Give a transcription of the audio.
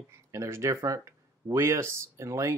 And there's different widths and lengths.